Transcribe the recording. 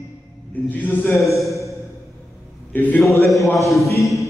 And Jesus says, if you don't let me wash your feet,